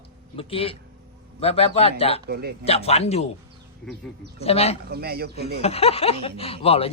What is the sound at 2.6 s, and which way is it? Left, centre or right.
Speech, centre.